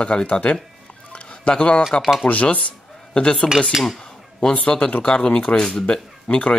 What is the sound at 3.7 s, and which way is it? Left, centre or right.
Speech, centre.